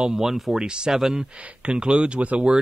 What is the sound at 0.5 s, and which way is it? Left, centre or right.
Speech, right.